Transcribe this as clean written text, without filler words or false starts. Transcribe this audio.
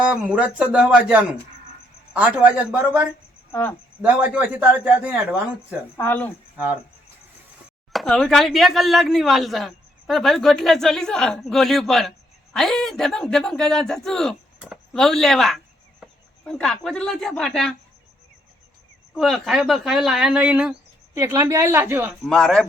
મુહૂર્ત છે 10 વાગ્યાનું, 8 વાગ્યા છે, બરોબર? હા. 10 વાગ્યા પછી તારે ત્યાં થઈને હેડવાનું જ છે. હાલું. હારું. હવે ખાલી 2 કલાકની વાર છે, પણ ભાઈ ગોટલે ચલી જા ગોલી ઉપર. અરે દબંગ દબંગ કરતા જતું વહુ લેવા. પણ કાકો કેટલા ત્યાં પાટા કોઈ ખાયો બખાયો લાયા નહીં ને, એકલા બે આઈ લાજો. મારે.